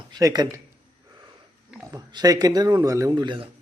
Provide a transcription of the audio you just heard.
ഷേക്കൻഡ് ഷേക്കന്റെ കൊണ്ടുപോകല്ലേ, കൊണ്ടുമില്ല. അതാ.